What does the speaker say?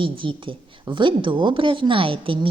Діти, ви добре знаєте.